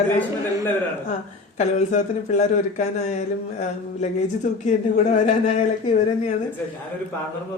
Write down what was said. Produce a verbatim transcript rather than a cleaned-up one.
എല്ലാവരാണ്. ആ, കലോത്സവത്തിന് പിള്ളേർ ഒരുക്കാനായാലും ലഗേജ് തൂക്കി എന്റെ കൂടെ വരാനായാലൊക്കെ ഇവർ തന്നെയാണ്. ഞാനൊരു പാർട്ണർ.